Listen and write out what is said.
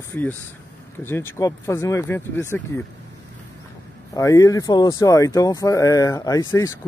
Fiz, que a gente cobre fazer um evento desse aqui. Aí ele falou assim, ó, então aí você